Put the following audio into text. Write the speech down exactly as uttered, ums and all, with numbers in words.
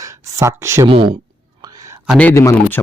సాక్ష్యము అనేది మనం.